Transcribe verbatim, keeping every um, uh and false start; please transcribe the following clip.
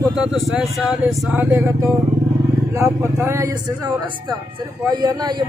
होता तो सौ साल साल है तो लापता है ये सजा और रास्ता सिर्फ आई है ना ये।